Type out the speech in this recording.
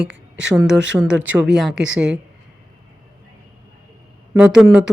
সুন্দর সুন্দর ছবি আঁকে সে, নতুন নতুন।